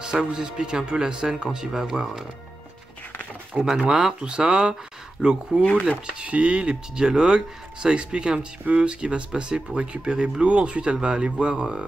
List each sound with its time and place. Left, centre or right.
0.0 s speech: centre
3.6 s speech: right